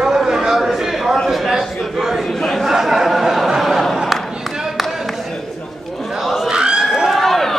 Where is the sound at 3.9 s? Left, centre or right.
Centre.